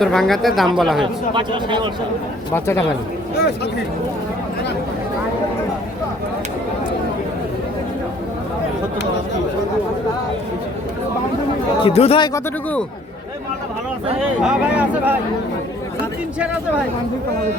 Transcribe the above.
ভাঙ্গাতে দাম বলা হয়েছে। বাচ্চাটা ভালো। কি দুধ হয় কতটুকু? ভাই আছে ভাই, 3 আছে ভাই।